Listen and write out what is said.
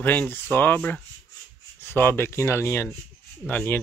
Vem de sobra, sobe aqui na linha.